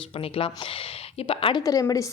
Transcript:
பண்ணிக்கலாம். இப்போ அடுத்த ரெமெடி.